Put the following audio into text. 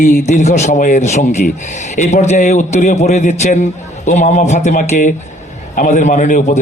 দীর্ঘ সময়ের সঙ্গী। এই পর্যায়ে উত্তরীয় পড়িয়ে দিচ্ছেন উমামা ফাতেমাকে আমাদের মাননীয়।